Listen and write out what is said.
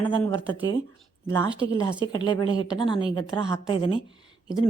ಬರ್ತೈತಿ. ಲಾಸ್ಟಿಗೆ ಇಲ್ಲಿ ಹಸಿ ಕಡಲೆಬೇಳೆ ಹಿಟ್ಟನ್ನು ನಾನು ಈಗ ಥರ ಹಾಕ್ತಾಯಿದ್ದೀನಿ. ಇದನ್ನು.